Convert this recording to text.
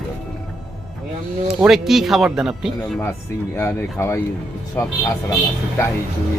ওরে কি খাবার দেন আপনি? মাছ আরে খাওয়াই সব খাসরা মাছ, টাহি।